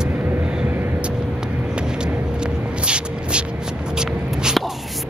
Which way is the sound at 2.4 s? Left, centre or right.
Centre.